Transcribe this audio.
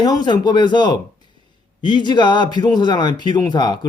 형용사용법에서 is가 be동사잖아요. be동사.